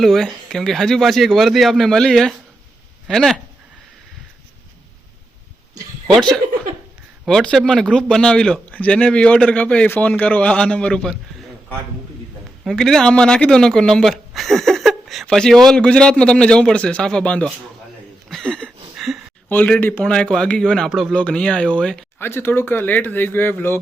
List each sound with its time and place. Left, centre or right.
0.0 s a man's voice: centre
6.1 s a man's voice: centre
9.8 s speech: left
10.1 s a man's voice: left
12.7 s a man's voice: centre
14.1 s a sound: centre
15.4 s a man's voice: centre
18.9 s a sound: centre
19.5 s a man's voice: left
20.1 s a man's voice: centre
22.2 s speech: left